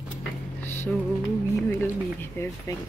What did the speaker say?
So we will be having